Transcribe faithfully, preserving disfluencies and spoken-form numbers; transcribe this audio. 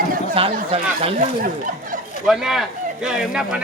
உடனே என்ன பண்ண?